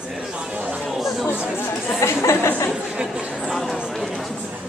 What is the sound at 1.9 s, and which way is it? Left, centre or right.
Chatter, left.